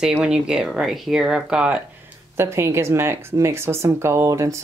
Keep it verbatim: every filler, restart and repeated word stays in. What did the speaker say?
See, when you get right here, I've got the pink is mixed, mixed with some gold and